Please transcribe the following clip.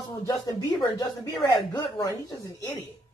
With Justin Bieber, and Justin Bieber had a good run. He's just an idiot.